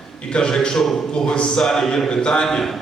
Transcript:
І каже, якщо у когось в залі є питання,